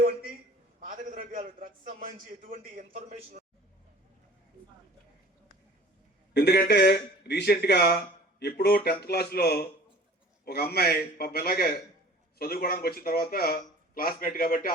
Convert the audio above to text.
వంటి మాదక ద్రవ్యాలు, డ్రగ్స్ సంబంధించి ఎటువంటి ఇన్ఫర్మేషన్. ఎందుకంటే రీసెంట్గా ఎప్పుడో 10th క్లాస్లో ఒక అమ్మాయి పాపం ఇలాగే చదువుకోవడానికి వచ్చిన తర్వాత క్లాస్మేట్ కాబట్టి.